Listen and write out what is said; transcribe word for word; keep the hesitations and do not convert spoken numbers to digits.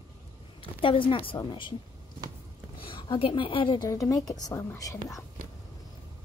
That was not slow motion. I'll get my editor to make it slow motion though.